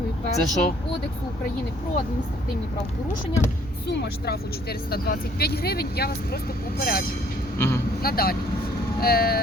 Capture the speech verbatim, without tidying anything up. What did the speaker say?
Це що? Кодексу України про адміністративні правопорушення. Сума штрафу чотириста двадцять п'ять гривень. Я вас просто попереджу. Угу. Надалі. Е,